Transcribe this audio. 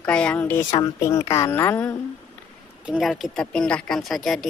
Yang di samping kanan tinggal kita pindahkan saja di